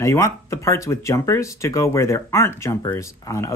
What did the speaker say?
Now you want the parts with jumpers to go where there aren't jumpers on